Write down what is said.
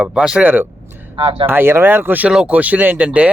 Pastor గారు, ఆ 26 క్వశ్చన్లో క్వశ్చన్ ఏంటంటే.